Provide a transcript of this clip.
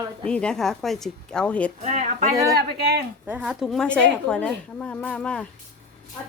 นี่นะคะค่อยสิเอาเห็ด เอาไปเลยเอาไปแกง ไปหาถุงมาใส่ให้ค่อยนะมามามา เอา